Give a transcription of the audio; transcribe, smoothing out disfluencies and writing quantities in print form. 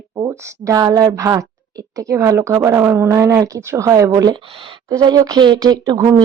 Poach, ডাল আর ভাত, এর থেকে ভালো খাবার আমার মনে হয় না আর কিছু হয় বলে। তো যাই হোক, খেয়ে টেয়ে একটু ঘুমিয়ে।